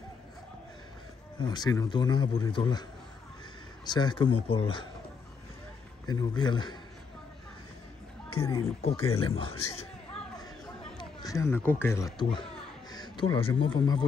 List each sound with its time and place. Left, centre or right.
1.4 s a man's voice: centre
6.0 s a man's voice: centre
8.3 s a man's voice: centre
9.1 s a man's voice: centre
11.0 s speech: centre